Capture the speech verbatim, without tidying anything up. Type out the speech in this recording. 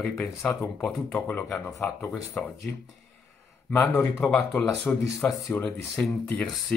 Ripensato un po' tutto quello che hanno fatto quest'oggi, ma hanno riprovato la soddisfazione di sentirsi.